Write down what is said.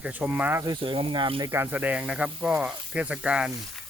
จะชมม้าสวยๆงามๆในการแสดงนะครับ ก็เทศกาล